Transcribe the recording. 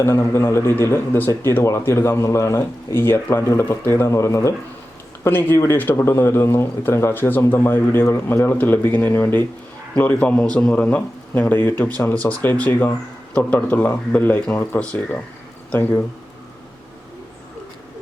തന്നെ നമുക്ക് നല്ല രീതിയിൽ ഇത് സെറ്റ് ചെയ്ത് വളർത്തിയെടുക്കാം എന്നുള്ളതാണ് ഈ എയർ പ്ലാന്റുകളുടെ പ്രത്യേകത എന്ന് പറയുന്നത്. അപ്പോൾ നിങ്ങൾക്ക് ഈ വീഡിയോ ഇഷ്ടപ്പെട്ടു എന്ന് കരുതുന്നു. ഇത്തരം കാർഷിക സംബന്ധമായ വീഡിയോകൾ മലയാളത്തിൽ ലഭിക്കുന്നതിന് വേണ്ടി glory farm house എന്ന് പറയുന്ന ഞങ്ങളുടെ YouTube channel subscribe ചെയ്യുക. തൊട്ടടുത്തുള്ള ബെൽ ഐക്കണോട് പ്രസ് ചെയ്യുക. Thank.